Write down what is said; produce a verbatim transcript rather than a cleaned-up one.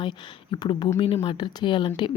ఇప్పుడు భూమిని మర్డర్ చేయాలంటే.